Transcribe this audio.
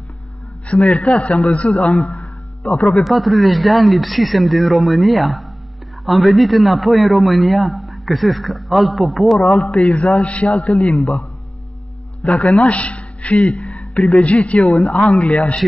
Să mă iertați, am văzut, aproape 40 de ani lipsisem din România. Am venit înapoi în România, găsesc alt popor, alt peisaj și altă limbă. Dacă n-aș fi pribegit eu în Anglia și